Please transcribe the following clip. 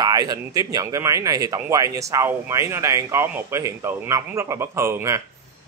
Tại Thịnh tiếp nhận cái máy này thì tổng quan như sau, máy nó đang có một cái hiện tượng nóng rất là bất thường ha.